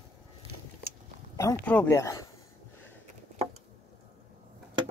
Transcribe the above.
É um problema.